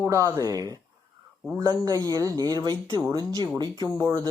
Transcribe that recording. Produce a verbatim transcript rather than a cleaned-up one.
கூடாது. உள்ளங்கையில் நீர் வைத்து உறிஞ்சி குடிக்கும் பொழுது.